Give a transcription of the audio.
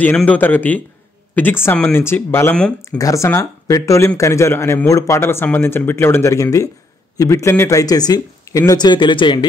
8వ తరగతి ఫిజిక్స్ సంబంధించి బలము, ఘర్షణ, పెట్రోలియం ఖనిజాలు అనే 3 పాఠాలకు సంబంధించిన బిట్లు ఇవ్వడం జరిగింది. ఈ బిట్లన్నీ ట్రై చేసి ఎన్ని వచ్చాయో తెలియచేయండి.